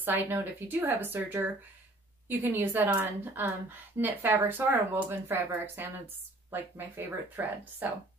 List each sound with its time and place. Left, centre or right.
0.0 s a woman's voice: right